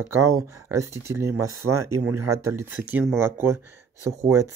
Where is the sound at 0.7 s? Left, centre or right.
Centre.